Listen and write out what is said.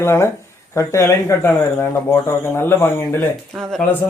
ആണ്. Cut A-line കട്ടാണ് വരുന്നത്. കണ്ടോ, ബോട്ടം ഒക്കെ നല്ല ഭംഗിയുണ്ട് അല്ലേ? കളേഴ്സ്.